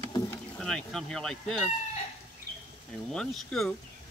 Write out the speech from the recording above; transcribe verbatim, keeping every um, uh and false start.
Then I come here like this, and one scoop.